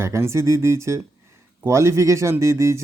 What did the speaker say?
Vacancy দিয়ে দিয়েছে, qualification দিয়ে দিয়েছে।